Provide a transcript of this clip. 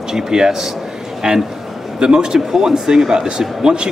GPS. And the most important thing about this is once you